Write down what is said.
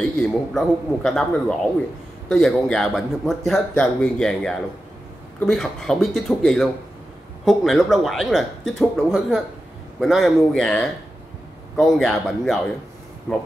Gì mà hút đó hút một cả đống cái gỗ vậy, tới giờ con gà bệnh hết chết trơn nguyên vàng gà luôn, có biết không biết chích thuốc gì luôn. Thuốc này lúc đó quản rồi, chích thuốc đủ thứ hết. Mình nói em nuôi gà, con gà bệnh rồi. Một.